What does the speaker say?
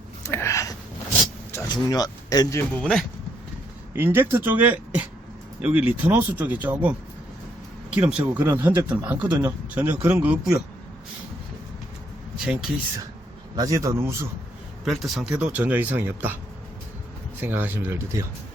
자, 중요한 엔진 부분에 인젝터 쪽에 여기 리턴 호스 쪽에 조금 기름 새고 그런 흔적들 많거든요. 전혀 그런 거 없고요. 체인 케이스, 라지에이터 누수, 벨트 상태도 전혀 이상이 없다 생각하시면 될 듯해요.